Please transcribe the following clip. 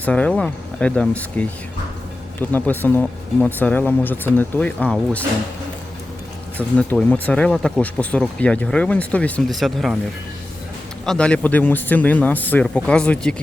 Моцарелла едамський. Тут написано моцарелла, може, це не той. А, ось він. Це не той. Моцарелла також по 45 гривень, 180 грамів. А далі подивимось ціни на сир. Показую тільки.